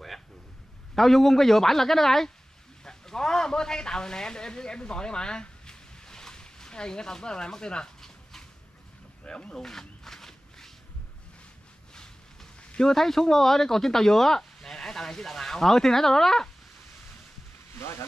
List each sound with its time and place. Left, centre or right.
0.9 s a man's voice: centre
2.8 s a sound: centre
11.9 s speech: centre
17.7 s speech: left